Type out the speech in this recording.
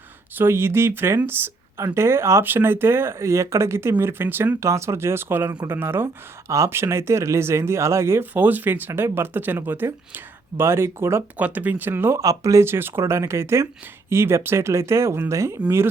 So ఇది friends, అంటే option అయితే ఎక్కడికైతే మీరు పెన్షన్ ట్రాన్స్ఫర్ చేసుకోవాలనుకుంటున్నారో ఆప్షన్ అయితే రిలీజ్ అయింది. అలాగే స్పౌజ్ పెన్షన్ అంటే భర్త చనిపోతే భార్యకు కూడా కొత్త పెన్షన్లో అప్లై చేసుకోవడానికైతే ఈ వెబ్సైట్లో అయితే ఉంది. మీరు.